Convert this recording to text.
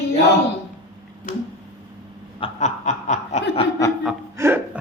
งง